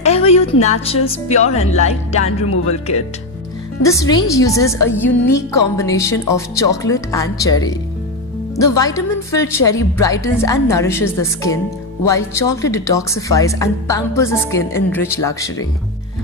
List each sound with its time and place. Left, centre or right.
0.0 s a woman's voice: centre
3.8 s speech: centre
8.5 s speech: centre